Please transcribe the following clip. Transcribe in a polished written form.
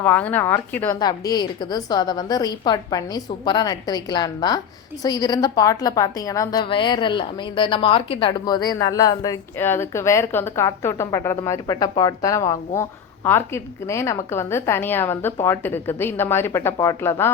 வாங்கின ஆர்கிட் வந்து அப்படியே இருக்குது. ஸோ அதை வந்து ரீபாட் பண்ணி சூப்பராக நட்டு வைக்கலான்னு தான். ஸோ இது இருந்த பாட்டில் பார்த்தீங்கன்னா அந்த வேர் எல்லாமே இந்த நம்ம ஆர்கிட் நடும்போதே நல்லா அந்த அதுக்கு வேருக்கு வந்து காற்றோட்டம் படுறது மாதிரிப்பட்ட பாட் தானே வாங்குவோம். ஆர்கிட்க்குனே நமக்கு வந்து தனியாக வந்து பாட் இருக்குது. இந்த மாதிரிப்பட்ட பாட்டில் தான்.